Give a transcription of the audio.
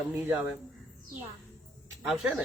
નહીં જ આવે? ના. આવશે ને?